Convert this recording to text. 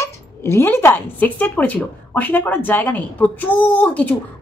Really তাই sex chat করেছিল, অস্বীকার করার জায়গা নেই। প্রচুর কিছু।